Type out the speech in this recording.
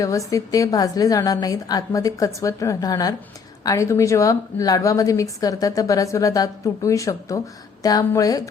व्यवस्थित ते भाजले जाणार नाहीत, आतमध्ये कचवट राहणार आणि तुम्ही जेव्हा लाडवामध्ये मिक्स करता तर बऱ्याच वेळा दात तुटूही शकतो. त्यामुळे.